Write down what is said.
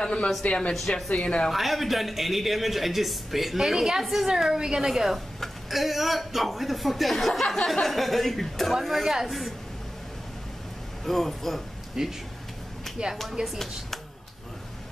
The most damage, just so you know. I haven't done any damage. I just spit in there. Any guesses, or are we gonna go? Oh, why the fuck did I look? One more guess. Oh, fuck. Each? Yeah, one guess each.